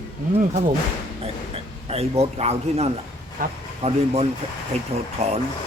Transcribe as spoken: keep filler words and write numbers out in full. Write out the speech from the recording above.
อืมครับผม ไอ้ไอ้ไอ้โบสถ์เก่าที่นั่นแหละ ครับ เขานิมนต์ไปถอดถอน